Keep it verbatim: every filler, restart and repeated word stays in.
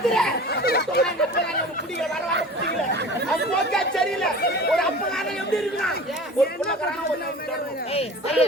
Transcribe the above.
சுத்தமா எங்க அப்பங்காரன் எனக்கு பிடிக்கல, வர வர பிடிக்கல. அவன் போக்கே சரியில்லை. ஒரு அப்பங்காரன் எப்படி இருக்கான்? ஒரு புள்ளக்காரனா ஒரு ஏய்.